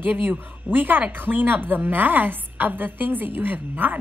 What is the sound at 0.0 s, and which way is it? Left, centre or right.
A woman's voice, right.